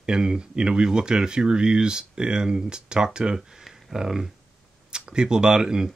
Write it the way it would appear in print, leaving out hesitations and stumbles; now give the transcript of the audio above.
And, you know, we've looked at a few reviews and talked to people about it, and